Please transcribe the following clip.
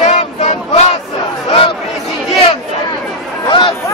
Донбасса за президента!